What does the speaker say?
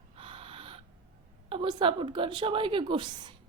আবার সাপোর্ট করে সবাইকে করছি।